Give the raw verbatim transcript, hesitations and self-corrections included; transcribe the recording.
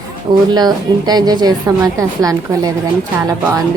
ఊర్లో ఇంత ఎంజాయ్ చేస్తామైతే అసలు అనుకోలేదు, కానీ చాలా బాగుంది.